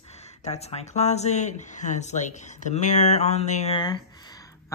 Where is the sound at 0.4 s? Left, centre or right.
Centre.